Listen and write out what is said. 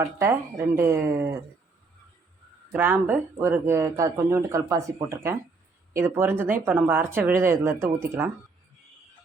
பட்டை, 2 கிராம்பு, ஒரு கொஞ்சோண்டு கல்பாசி போட்டிருக்கேன். இது பொரிஞ்சதும் இப்போ நம்ம அரைச்ச விழுதை இதில் எடுத்து ஊற்றிக்கலாம்.